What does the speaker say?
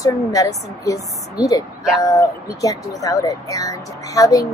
Medicine is needed. Yeah. We can't do without it. And having